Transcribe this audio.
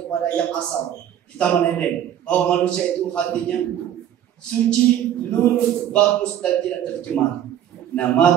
Kepada yang asal di Taman Eden, bahwa manusia itu hatinya suci, lurus, bagus dan tidak tercemar. Nah,